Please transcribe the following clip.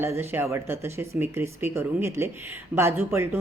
जसे आवडतात तसेच मी क्रिस्पी करून घेतले. बाजू पलटून.